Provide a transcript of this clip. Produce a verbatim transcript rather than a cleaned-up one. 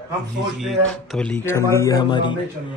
जी जी तबलीग चल रही है हमारी।